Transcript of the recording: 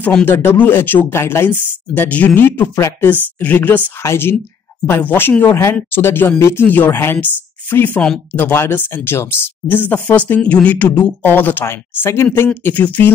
From the WHO guidelines that you need to practice rigorous hygiene by washing your hand so that you are making your hands free from the virus and germs. This is the first thing you need to do all the time. Second thing, if you feel